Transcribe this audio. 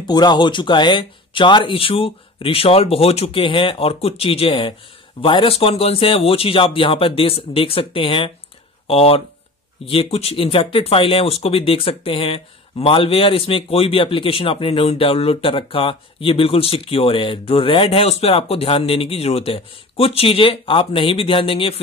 पूरा हो चुका है, 4 इशू रिसॉल्व हो चुके हैं और कुछ चीजें हैं। वायरस कौन कौन से हैं वो चीज आप यहां पर देख सकते हैं और ये कुछ इन्फेक्टेड फाइल हैं उसको भी देख सकते हैं। मालवेयर, इसमें कोई भी एप्लीकेशन आपने नहीं डाउनलोड कर रखा, ये बिल्कुल सिक्योर है। जो रेड है उस पर आपको ध्यान देने की जरूरत है। कुछ चीजें आप नहीं भी ध्यान देंगे।